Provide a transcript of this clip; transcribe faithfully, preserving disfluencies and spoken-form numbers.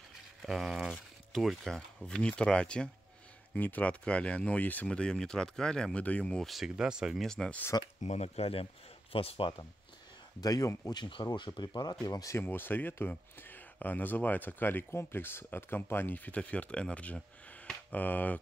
Только в нитрате, нитрат калия. Но если мы даем нитрат калия, мы даем его всегда совместно с монокалием фосфатом. Даем очень хороший препарат, я вам всем его советую. Называется калий-комплекс от компании Phytofert Energy.